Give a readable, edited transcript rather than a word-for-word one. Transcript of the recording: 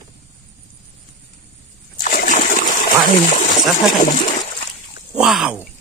Mana ini? Wow.